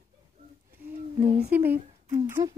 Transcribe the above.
Lucy Boo.